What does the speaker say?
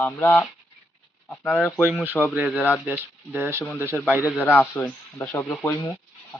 আমরা আপনারা কইমু সবরে, যারা দেশ এবং দেশের বাইরে যারা আছইন, আমরা সবরে কইমু।